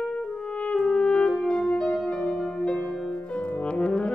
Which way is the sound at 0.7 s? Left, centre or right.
Centre.